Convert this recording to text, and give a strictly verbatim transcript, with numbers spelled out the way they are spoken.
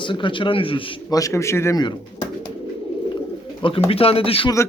Kaçıran üzülsün. Başka bir şey demiyorum. Bakın bir tane de şurada.